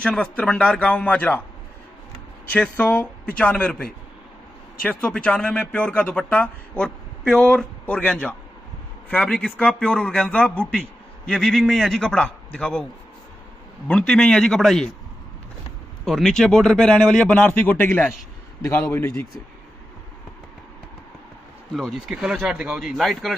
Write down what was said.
वस्त्र भंडार गांव माजरा, 695 रुपये। 695 में प्योर का दुपट्टा और pure organza fabric, इसका प्योर ऑर्गेंजा बूटी, ये वीविंग में ही है जी कपड़ा, दिखाओ बाबू, बुनती में ही है जी कपड़ा ये। और नीचे बॉर्डर पे रहने वाली है बनारसी गोटे की लैश, दिखा दो भाई नजदीक से। लो जी इसके कलर चार्ट दिखाओ जी, लाइट कलर।